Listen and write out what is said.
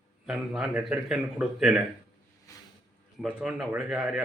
ನಾನು ಎಚ್ಚರಿಕೆಯನ್ನು ಕೊಡುತ್ತೇನೆ. ಬಸವಣ್ಣ ಒಳಗೆ.